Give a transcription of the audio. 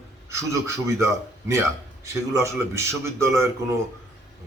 সুযোগ সুবিধা নেওয়া, সেগুলো আসলে বিশ্ববিদ্যালয়ের কোনো